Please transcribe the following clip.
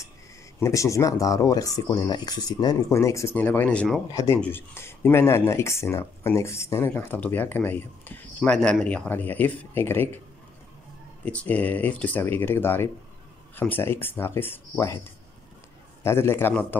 هنا باش نجمع ضروري خص يكون هنا x أس 2 ويكون هنا x أس 2، الا بغينا نجمعو الحدين بجوج. بمعنى عندنا x هنا وعندنا x أس 2 هنا كنحتفظوا بها كما هي. ثم عندنا عملية أخرى اللي هي f y، f تساوي y ضارب 5 x ناقص 1. العدد اللي كلعبنا.